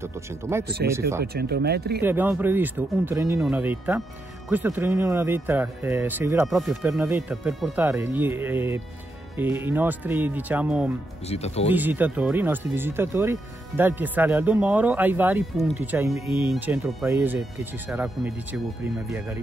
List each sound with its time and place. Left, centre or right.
0.0 s speech: centre
1.2 s speech: right
2.0 s speech: centre
11.2 s speech: left
11.7 s speech: centre